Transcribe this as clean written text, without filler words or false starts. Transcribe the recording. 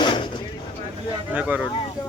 Mekwa road.